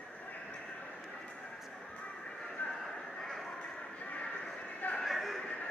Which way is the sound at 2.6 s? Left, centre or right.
Left.